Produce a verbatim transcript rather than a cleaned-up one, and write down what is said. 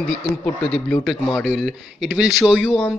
The input to the Bluetooth module. It will show you on